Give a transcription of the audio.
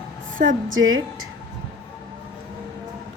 Subject.